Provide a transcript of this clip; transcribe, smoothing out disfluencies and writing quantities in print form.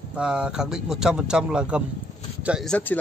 Và khẳng định 100% là gầm chạy rất chi là.